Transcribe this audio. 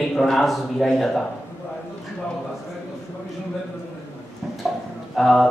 Pro nás sbírají data.